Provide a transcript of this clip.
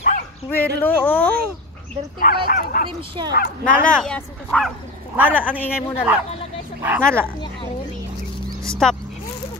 Willow, oh. Dirty white or cream siya. Nala. Nala, ang ingay mo, Nala. Nala. Stop.